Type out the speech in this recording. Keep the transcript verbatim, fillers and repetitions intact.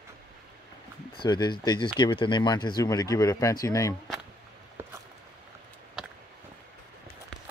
So they, they just give it the name Montezuma to give it a fancy name.